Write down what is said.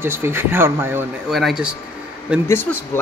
Just figured it out on my own. When this was black.